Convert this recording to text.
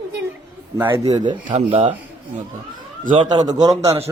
নাই দিয়ে দে ঠান্ডা মাথা। জ্বর তাহলে তো গরম তা না।